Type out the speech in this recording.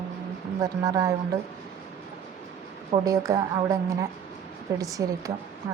ബർണറായതുകൊണ്ട് പൊടിയൊക്കെ അവിടെ ഇങ്ങനെ പിടിച്ചിരിക്കും.